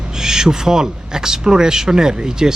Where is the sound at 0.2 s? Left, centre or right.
Centre.